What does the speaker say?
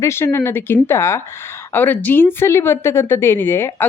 ಅನ್ನೋದಕ್ಕಿಂತ ಅವರ ಜೀನ್ಸಲ್ಲಿ ಬರ್ತಕ್ಕಂಥದ್ದು ಏನಿದೆ.